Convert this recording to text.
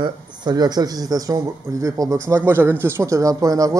Salut Axel, félicitations Olivier pour BoxMag. Moi j'avais une question qui avait un peu rien à voir.